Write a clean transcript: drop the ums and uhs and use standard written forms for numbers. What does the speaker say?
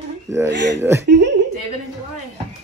Yeah. David and Goliath.